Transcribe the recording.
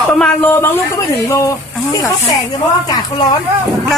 ประมาณโลบางลูกก็ไม่ถึงโลที่เขาแตกเนี่ยเพราะอากาศเขาร้อน